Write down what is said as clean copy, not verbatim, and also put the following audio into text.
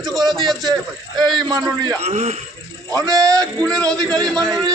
করে দিয়েছে এই মাননীয়া। অনেক গুণের অধিকারী মাননীয়।